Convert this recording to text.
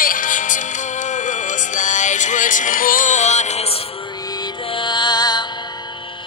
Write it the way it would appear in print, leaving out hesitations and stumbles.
Tomorrow's light would mourn his freedom.